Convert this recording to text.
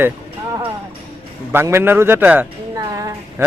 ভাঙবেন না রোজাটা? না।